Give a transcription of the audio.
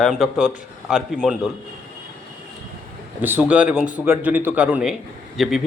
I am Doctor RP Mondal. আমি sugar এবং সুগারজনিত কারণে যে বিভিন্ন